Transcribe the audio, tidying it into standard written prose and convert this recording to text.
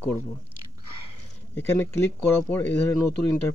করব। এখানে ক্লিক করার পর এই ধরনের নতুন।